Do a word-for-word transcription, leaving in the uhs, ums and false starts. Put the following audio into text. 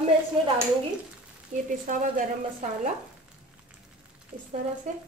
मैं इसमें डालूंगी ये पिसा हुआ गरम मसाला इस तरह से।